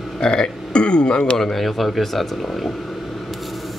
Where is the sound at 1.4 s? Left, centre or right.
Centre.